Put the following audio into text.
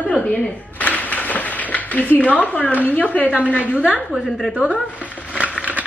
Lo tienes. Y si no, con los niños que también ayudan, pues entre todos.